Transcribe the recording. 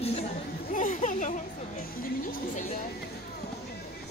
Il est mignon, ça y est.